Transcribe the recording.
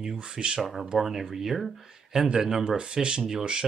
New fish are born every year, and the number of fish in the ocean.